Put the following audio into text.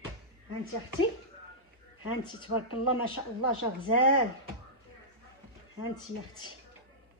هانتي أختي، هانتي تبارك الله ما شاء الله جا غزال. هانتي يا أختي.